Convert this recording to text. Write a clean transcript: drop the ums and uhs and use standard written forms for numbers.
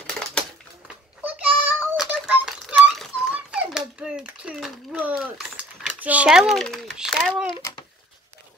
Look at all the baby dinosaurs and the big T-Rex. Show 'em. Show 'em.